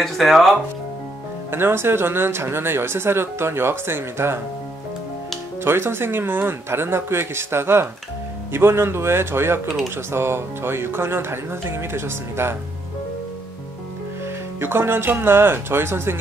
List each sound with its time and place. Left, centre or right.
0.0 s speech: centre
1.5 s speech: right
5.6 s speech: right
14.6 s speech: right